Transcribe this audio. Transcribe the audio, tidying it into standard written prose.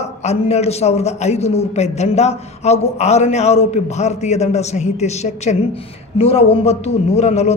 12,500 ರೂಪಾಯಿ ದಂಡ ಹಾಗೂ ಆರನೇ ಆರೋಪಿ ಭಾರತೀಯ ದಂಡ ಸಂಹಿತೆ ಸೆಕ್ಷನ್ 109, 140.